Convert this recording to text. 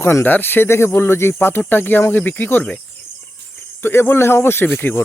দোকানদার সে দেখে বলল যে এই পাথরটা কি আমাকে বিক্রি করবে? তো এ বললো হ্যাঁ অবশ্যই বিক্রি করব।